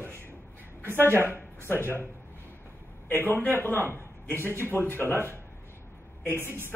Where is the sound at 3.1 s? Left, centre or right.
Left.